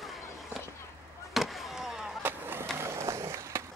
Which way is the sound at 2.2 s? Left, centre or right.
Right.